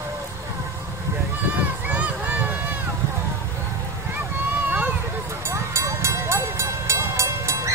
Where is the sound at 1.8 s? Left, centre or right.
Right.